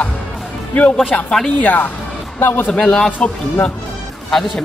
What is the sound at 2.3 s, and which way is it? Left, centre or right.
Speech, left.